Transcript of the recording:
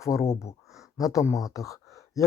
Хворобу на томатах.